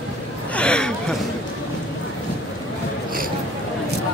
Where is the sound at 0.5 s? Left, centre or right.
Centre.